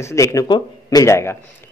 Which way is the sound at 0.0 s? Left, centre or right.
Left.